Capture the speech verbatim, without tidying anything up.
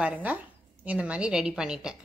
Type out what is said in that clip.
பாருங்கள், இந்த மாதிரி ரெடி பண்ணிட்டேன்.